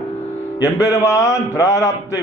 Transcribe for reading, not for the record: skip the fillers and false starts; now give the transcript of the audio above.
எம்பெருமான் பிராரப்தை.